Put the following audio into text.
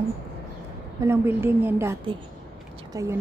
Walang building yan dati. Tsaka yun.